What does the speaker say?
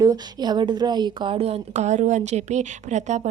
ఎవడురా ఈ కారు అని చెప్పి ప్రతాప్.